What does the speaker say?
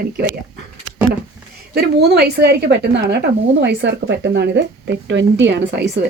എനിക്ക് വയ്യ. കണ്ടോ, ഇതൊരു 3 വയസ്സുകാരിക്ക് പറ്റുന്നതാണ് കേട്ടോ. 3 വയസ്സുകാർക്ക് പറ്റുന്നതാണിത്. 20 ആണ് സൈസ്.